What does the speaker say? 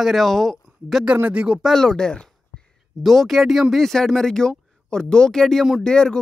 लग रहा हो घग्गर नदी को पहलो डेर 2 KDM भी साइड में रह गयो और 2 KDM डेर को।